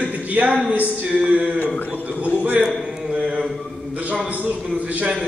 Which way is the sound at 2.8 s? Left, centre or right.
Centre.